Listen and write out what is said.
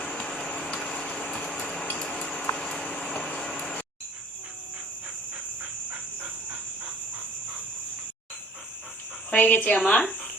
হয়ে গেছে আমার।